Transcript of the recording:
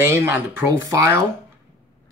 Name on the profile.